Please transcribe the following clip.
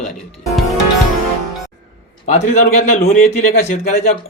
झाली होती. पाथरी तालुक्यातल्या लोणी येथील एका शेतकऱ्याच्या.